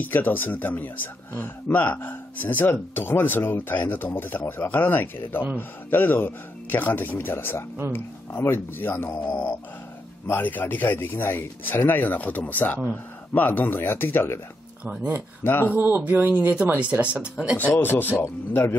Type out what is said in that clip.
き方をするためにはさ、まあ先生はどこまでそれを大変だと思ってたかもわからないけれど、だけど客観的に見たらさ、あんまり周りから理解できないされないようなこともさ、まあどんどんやってきたわけだよ。そうね。なあ。ほぼほぼ病院に寝泊まりしてらっしゃったね。そうそうそう。だから。